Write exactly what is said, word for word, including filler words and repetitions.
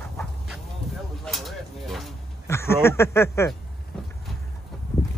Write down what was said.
That looks like a rat nest. Crow.